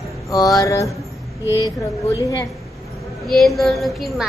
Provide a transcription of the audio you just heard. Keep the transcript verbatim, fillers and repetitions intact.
और ये एक रंगोली है, ये इन दोनों की।